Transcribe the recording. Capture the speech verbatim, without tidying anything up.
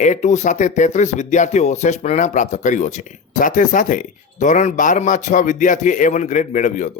એ two સાથે તેત્રીસ વિદ્યાર્થીઓ શ્રેષ્ઠ પરિણામ પ્રાપ્ત કર્યું છે. સાથે સાથે ધોરણ બારમાં છ વિદ્યાર્થીએ એ વન ગ્રેડ મેળવ્યો હતો.